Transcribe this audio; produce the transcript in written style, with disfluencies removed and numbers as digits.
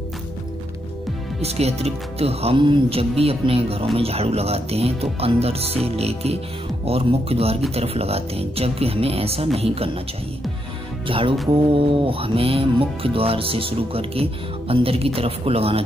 इसके अतिरिक्त हम जब भी अपने घरों में झाड़ू लगाते हैं तो अंदर से लेके और मुख्य द्वार की तरफ लगाते हैं, जबकि हमें ऐसा नहीं करना चाहिए। झाड़ू को हमें मुख्य द्वार से शुरू करके अंदर की तरफ को लगाना।